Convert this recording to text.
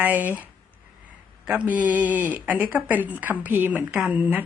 ก็มีอันนี้ก็เป็นคัมภีร์เหมือนกันนะ